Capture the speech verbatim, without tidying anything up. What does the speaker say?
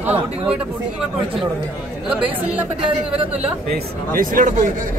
ബേസിലിനെ പറ്റി ആരും വിവരമൊന്നുമില്ല. ബേസിലെവിടെ പോയി?